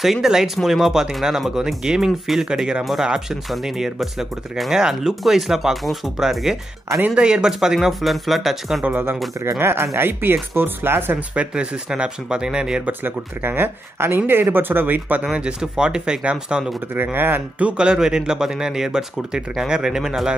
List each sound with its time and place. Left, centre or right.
0.0 s speech: centre
2.8 s speech: centre
7.2 s speech: centre
8.8 s speech: right
9.4 s speech: right
11.1 s speech: right
12.8 s speech: right
15.3 s speech: centre
16.9 s speech: right
17.6 s speech: right
17.8 s speech: centre